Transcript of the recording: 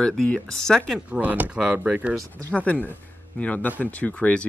The second run Cloudbreakers, there's nothing, you know, nothing too crazy.